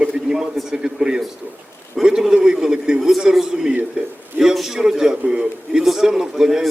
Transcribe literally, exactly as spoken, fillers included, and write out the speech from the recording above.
Піднімати це підприємство. Ви трудовий колектив, ви це розумієте. І я вам щиро дякую і доземно вклоняюся.